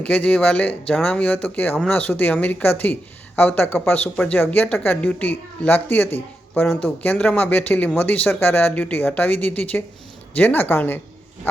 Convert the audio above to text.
કેજરીવાલે જણાવ્યું હતું કે હમણાં સુધી અમેરિકાથી આવતા કપાસ ઉપર જે 11% ડ્યુટી લાગતી હતી, પરંતુ કેન્દ્રમાં બેઠેલી મોદી સરકારે આ ડ્યુટી હટાવી દીધી છે, જેના કારણે.